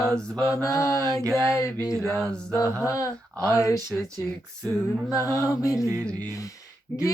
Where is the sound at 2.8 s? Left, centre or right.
Left.